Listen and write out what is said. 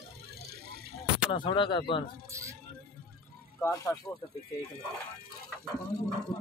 ना थोड़ा का 500। कार 700 से पीछे एक।